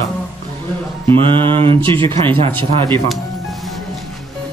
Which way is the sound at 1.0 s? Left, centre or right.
Centre.